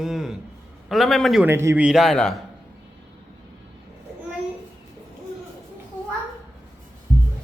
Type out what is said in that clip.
แล้วทำไมมันอยู่ในทีวีได้ล่ะ มันเพราะว่า